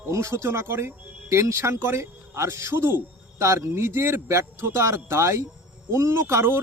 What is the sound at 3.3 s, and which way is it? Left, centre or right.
Speech, right.